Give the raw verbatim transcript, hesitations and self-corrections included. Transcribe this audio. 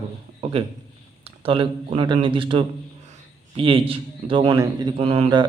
ওকে, তাহলে কোনো একটা নির্দিষ্ট পিএইচ দ্রবণে যদি কোনো আমরা।